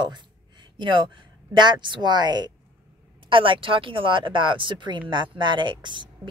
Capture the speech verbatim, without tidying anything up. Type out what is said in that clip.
You know, that's why I like talking a lot about supreme mathematics.